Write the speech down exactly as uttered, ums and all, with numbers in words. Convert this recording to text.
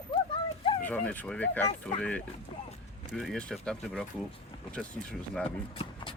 Żony człowieka, który jeszcze w tamtym roku uczestniczył z nami.